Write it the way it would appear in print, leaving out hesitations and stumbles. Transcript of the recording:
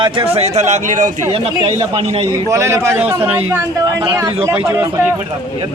आचारसंहिता लागली नव्हती. यांना प्यायला पाणी नाही, टॉयलेटची व्यवस्था नाही, रात्री झोपायची व्यवस्था नाही.